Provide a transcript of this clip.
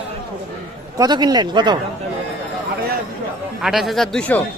কত কিনলেন? কত? 28,200।